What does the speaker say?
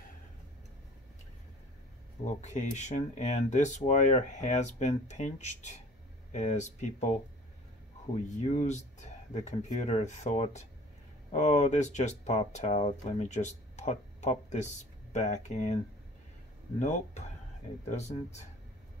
Location, and this wire has been pinched, as people who used the computer thought, oh, this just popped out, let me just pop this back in. Nope, it doesn't.